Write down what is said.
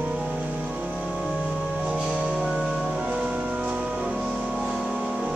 (no speech)